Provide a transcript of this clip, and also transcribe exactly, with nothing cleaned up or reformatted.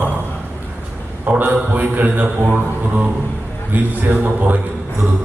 അവിടെ പോയി കഴിഞ്ഞപ്പോൾ ഒരു വീൽ ചെയറിന് പുറകിൽ ഒരു.